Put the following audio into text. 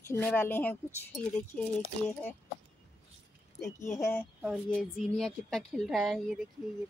खिलने वाले हैं कुछ। ये देखिए, एक ये है, एक ये है, और ये जीनिया कितना खिल रहा है। ये देखिए, ये।